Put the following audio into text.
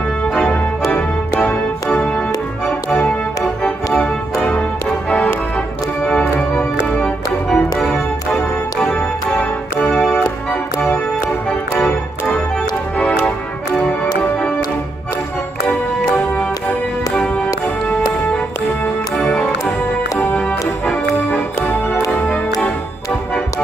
(no speech)